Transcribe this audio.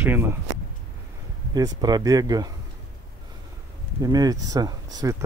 Машина без пробега. Имеется цвета.